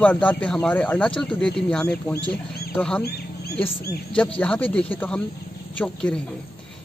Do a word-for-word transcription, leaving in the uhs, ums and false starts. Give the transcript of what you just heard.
वारदात पे हमारे अरुणाचल टुडे टीम यहाँ में पहुँचे तो हम इस जब यहाँ पे देखे तो हम चौंक के रह गए।